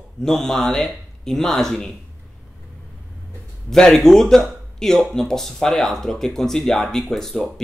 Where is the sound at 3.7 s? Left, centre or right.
Centre.